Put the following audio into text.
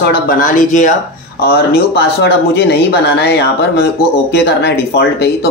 अब बना लीजिए आप, और न्यू पासवर्ड अब मुझे नहीं बनाना है, यहाँ पर मेरे को ओके करना है डिफॉल्ट पे ही। तो